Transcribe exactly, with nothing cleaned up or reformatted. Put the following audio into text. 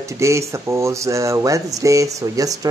Today, suppose uh, Wednesday, so yesterday.